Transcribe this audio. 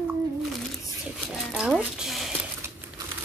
Let's take that out.